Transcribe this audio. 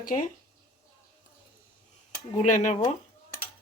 গুলে নেব।